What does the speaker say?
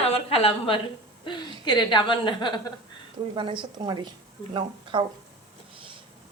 আমার খালাম্মার কেরেট, আমার না। তুমি বানাইছো, তোমারই, নাও খাও।